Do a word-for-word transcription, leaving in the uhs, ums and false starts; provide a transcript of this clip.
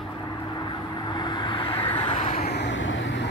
(no speech)